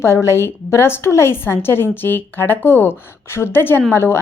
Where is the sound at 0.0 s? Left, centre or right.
Left.